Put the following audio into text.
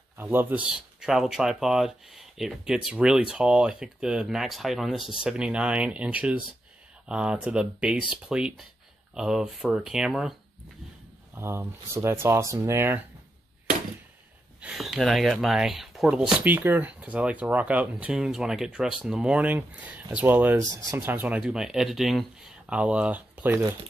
I love this travel tripod. It gets really tall. I think the max height on this is 79 inches to the base plate for a camera. So that's awesome there. Then I got my portable speaker because I like to rock out in tunes when I get dressed in the morning, as well as sometimes when I do my editing, I'll play the